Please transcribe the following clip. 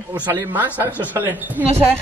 O salen más, ¿sabes? O salen... No sale.